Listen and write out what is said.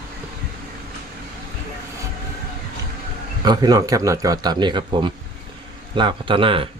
เอาพี่น้องแคปหน้าจอตามนี้ครับผม ลาวพัฒนา